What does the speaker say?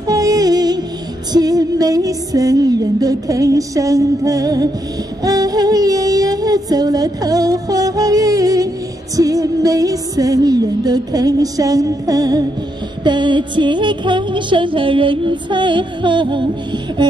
运，姐妹三人都看上他。哎呀呀，走了桃花运，姐妹三人都看上他，大姐看上他人才好。